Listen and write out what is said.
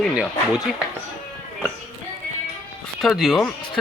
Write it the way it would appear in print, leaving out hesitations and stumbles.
있네요. 뭐지? 스타디움.